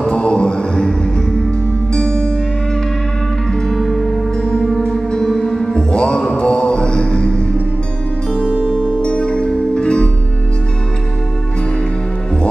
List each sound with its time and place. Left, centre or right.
0.0 s mantra: left
2.0 s music: left
3.6 s music: centre
4.7 s music: centre
5.8 s music: left